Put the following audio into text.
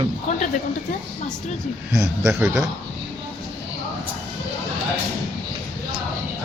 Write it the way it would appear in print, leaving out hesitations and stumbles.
কোনটাতে কোনটাতে মাস্টার? হ্যাঁ, দেখো এটা।